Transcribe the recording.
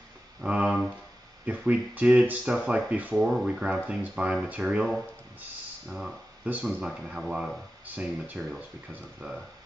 If we did stuff like before, we grab things by material. This one's not going to have a lot of the same materials because of the